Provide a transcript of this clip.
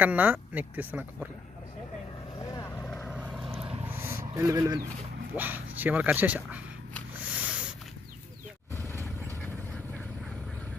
కన్నా నీకు తీస్తున్నా కవర్లు. వెళ్ళు వెళ్ళు వెళ్ళు. వా, చీమలు కరిచేసా.